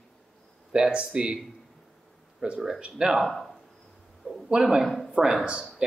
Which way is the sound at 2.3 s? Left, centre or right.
Right.